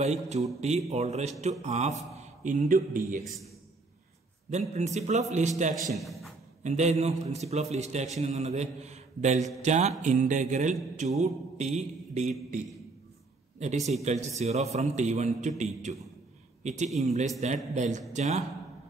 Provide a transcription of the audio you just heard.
By 2t all raised to half into dx. Then principle of least action എന്തായിരുന്നു? Principle of least action എന്നുള്ളത് delta integral 2t dt, that is equal to 0 from t1 to t2. It implies that delta